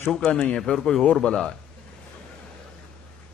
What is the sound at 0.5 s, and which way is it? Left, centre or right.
A man's voice, centre.